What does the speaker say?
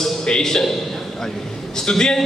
Patient. Studien.